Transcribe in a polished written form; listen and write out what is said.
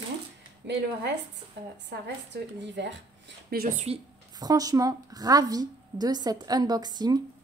Mais le reste, ça reste l'hiver. Mais je suis franchement ravie de cet unboxing.